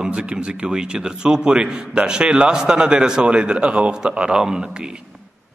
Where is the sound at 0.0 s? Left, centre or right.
Centre.